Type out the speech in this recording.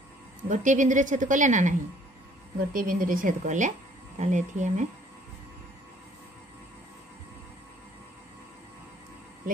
ଗୋଟିଏ ବିନ୍ଦୁରେ ଛେଦ କଲେ ନା ନାହିଁ? ଗୋଟିଏ ବିନ୍ଦୁରେ ଛେଦ କଲେ, ତାହେଲେ ଏଠି ଆମେ।